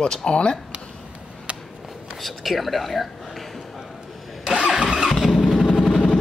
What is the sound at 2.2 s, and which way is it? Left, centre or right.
Speech, centre.